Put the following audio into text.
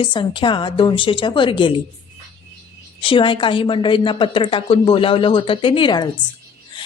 संख्या 200च्या वर गेली. शिवाय काही मंडळींना पत्र टाकून बोलावलं होतं ते निराळच.